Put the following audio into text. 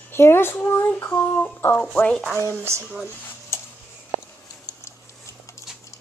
Here's one called, oh wait, I am missing one.